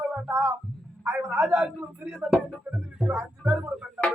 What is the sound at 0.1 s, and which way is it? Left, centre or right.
Speech, right.